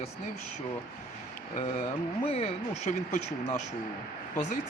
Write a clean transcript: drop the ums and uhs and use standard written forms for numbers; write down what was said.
Пояснив, що ми, ну, що він почув нашу позицію.